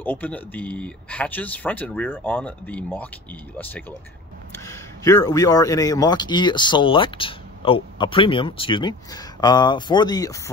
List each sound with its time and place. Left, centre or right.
0.0 s a man's voice: centre
4.6 s a man's voice: centre